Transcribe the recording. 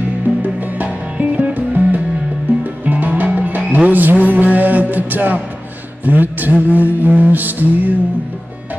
There's room at the top, they're telling you steal.